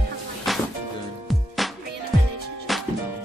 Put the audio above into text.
How's life? Good. Are you in a relationship? No.